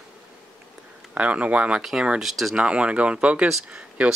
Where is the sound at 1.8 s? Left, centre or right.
Centre.